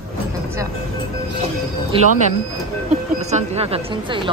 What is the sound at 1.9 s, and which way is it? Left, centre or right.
Speech, centre.